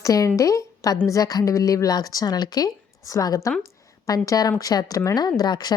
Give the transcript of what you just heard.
నమస్తే అండి, పద్మజ ఖండవిల్లి వ్లాగ్ ఛానల్కి స్వాగతం. పంచారామ క్షేత్రమైన ద్రాక్ష.